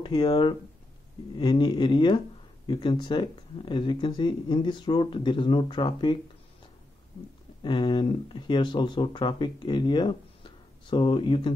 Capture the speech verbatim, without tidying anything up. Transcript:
Here any area you can check. As you can see, in this road there is no traffic, and here's also traffic area. So you can.